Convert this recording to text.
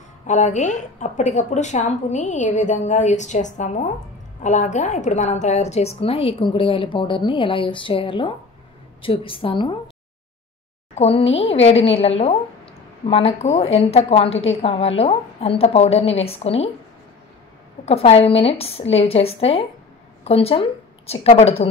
అలాగే అప్పటికప్పుడు షాంపూని ఏ విధంగా యూస్ చేస్తామో అలాగా ఇప్పుడు మనం తయారు చేసుకున్న ఈ కుంకుడుకాయల పౌడర్ని ఎలా యూస్ చేయాలో చూపిస్తాను. కొన్ని వేడి నీళ్ళల్లో మనకు ఎంత క్వాంటిటీ కావాలో అంత పౌడర్ని వేసుకొని ఒక 5 మినిట్స్ లీవ్ చేస్తే కొంచెం చిక్కబడుతుంది.